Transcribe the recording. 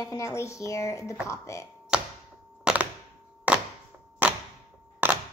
Definitely hear the pop it.